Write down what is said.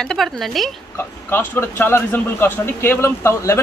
ఎంత పడుతుందండి? కాస్ట్ కూడా చాలా రీజనబుల్ కాస్ట్ అండి, కేవలం.